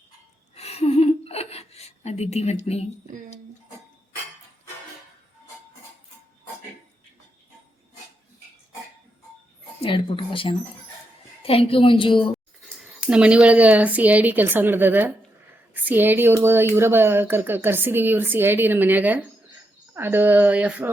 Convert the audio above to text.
ಅದಿತಿ ಮತ್ನಿ. ಎರಡು photo ಬಶಾನ. Thank you ಮಂಜು. ನಮ್ಮ ಮನೆ ಒಳಗೆ CID ಕೆಲಸ ನಡ್ದದ. CID ಅವ್ರು ಇವರ ಕರ್ಸಿದೀವಿ. ಇವ್ರು CID ನಮ್ಮ ಮನ್ಯಾಗ. ಅದು ಎಫ್.